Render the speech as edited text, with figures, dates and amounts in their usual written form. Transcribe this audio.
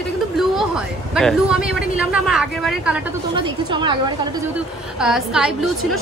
এটা কিন্তু ব্লুও হয়, বাট ব্লু আমি এবারে নিলাম না। আমার আগের বারের কালারটা তো তোমরা দেখেছো, আমার আগের বারের কালারটা যেহেতু স্কাই ব্লু ছিল।